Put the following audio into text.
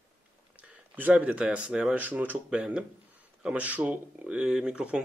Güzel bir detay aslında. Ya ben şunu çok beğendim. Ama şu mikrofon.